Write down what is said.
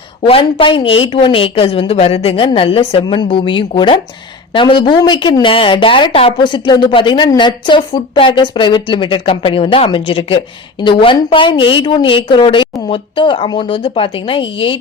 1.81 acres வந்து வருதுங்க. நல்ல செம்மண் பூமியும் கூட. நமது பூமிக்கு டைரக்ட் ஆப்போசிட்ல வந்து பாத்தீங்கன்னா nuts food packers private limited company வந்து அமைஞ்சிருக்கு. இந்த 1.81 ஏக்கரோட மொத்த அமௌண்ட் வந்து பாத்தீங்கன்னா 8.